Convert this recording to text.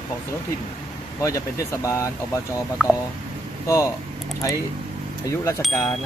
ของส่วนท้องถิ่นไม่ว่าจะเป็นเทศบาลอบจอบต ก็ใช้อายุราชการ